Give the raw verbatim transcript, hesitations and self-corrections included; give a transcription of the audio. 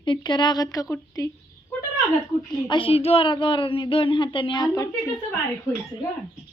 इतक्या रागात का कुठती? कुठं रागात कुठली? अशी जोरा जोराने दोन हाताने आणि मग ते आपटते. कसं बारीक व्हायचं ग?